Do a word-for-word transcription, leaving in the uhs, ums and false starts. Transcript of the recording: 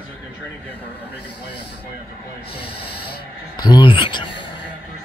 In training camp are, are making play after play after play. So, uh, Bruised.